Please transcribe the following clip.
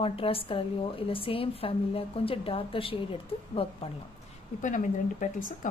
Contrast கலர்லையோ இல்லை same ஃபேமிலியில் கொஞ்சம் டார்க்கர் ஷேட் எடுத்து ஒர்க் பண்ணலாம். இப்போ நம்ம இந்த ரெண்டு பெட்டல்ஸும்.